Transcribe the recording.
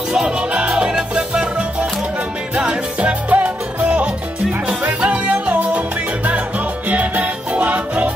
Solo lado. Mira ese perro como camina, ese perro, a ese nadie lo domina. El perro tiene cuatro.